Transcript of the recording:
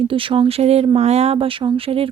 কিন্তু সংসারের মায়া বা সংসারের।